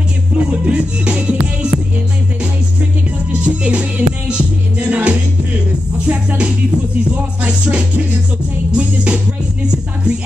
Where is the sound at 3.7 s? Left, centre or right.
Right.